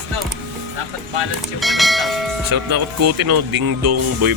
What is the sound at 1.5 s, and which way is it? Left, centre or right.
Church bell, centre.